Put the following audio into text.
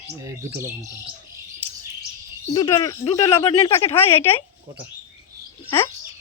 এই দুটো লবণের প্যাকেট। দুটো দুটো লবণের প্যাকেট হয় এটাই? কটা? হ্যাঁ।